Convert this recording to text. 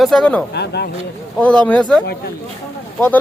হয়েছে এখনো? কত দাম হয়েছে? কত?